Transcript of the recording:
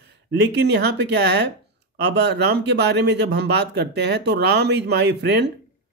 लेकिन यहाँ पे क्या है, अब राम के बारे में जब हम बात करते हैं तो Ram is my friend.